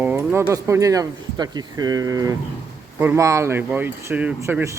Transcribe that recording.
No, do spełnienia takich formalnych, bo i czy przemieszczenie.